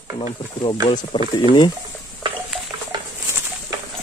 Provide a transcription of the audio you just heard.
Memang bergerombol seperti ini.